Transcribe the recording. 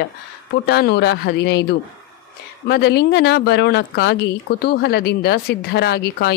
ಪುಟ 115. ಮದಲಿಂಗನ ಬರೋಣಕ್ಕಾಗಿ ಕುತೂಹಲದಿಂದ ಸಿದ್ಧರಾಗಿ.